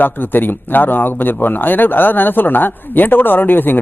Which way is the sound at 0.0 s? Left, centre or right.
Left.